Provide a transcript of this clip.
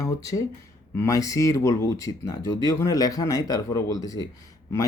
হচ্ছে মাইসির বলবো উচিত না, যদিও ওখানে লেখা নাই তারপরে বলতেছি।